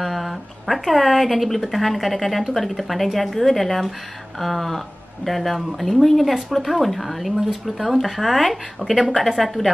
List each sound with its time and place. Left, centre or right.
0.0 s speech: centre
8.8 s speech: centre
9.4 s speech: centre